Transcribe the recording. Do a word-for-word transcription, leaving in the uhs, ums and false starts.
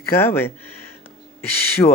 Цікаве, що